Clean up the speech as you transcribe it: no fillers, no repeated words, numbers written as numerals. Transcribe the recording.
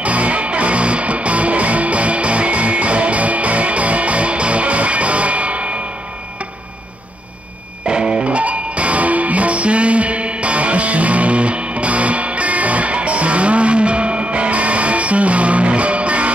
You'd say I should. So long, so long.